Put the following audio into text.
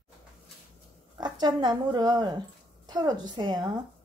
깍짠나물을 털어주세요.